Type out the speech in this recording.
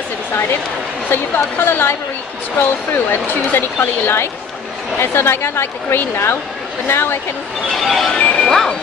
Inside it. So you've got a colour library you can scroll through and choose any colour you like. And so like I like the green now, but now I can. Wow.